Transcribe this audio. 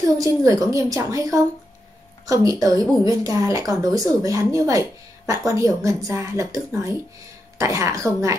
Thương trên người có nghiêm trọng hay không? Không nghĩ tới Bùi Nguyên Ca lại còn đối xử với hắn như vậy. Vạn Quan Hiểu ngẩn ra lập tức nói, tại hạ không ngại.